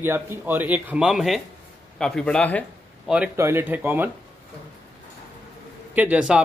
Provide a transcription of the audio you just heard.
आपकी। और एक हमाम है, काफ़ी बड़ा है, और एक टॉयलेट है कॉमन के जैसा।